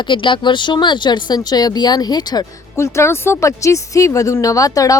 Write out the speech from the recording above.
કેટલાક વર્ષોમાં જળ સંચય અભિયાન હેઠળ કુલ 325થી વધુ નવા તળાવ.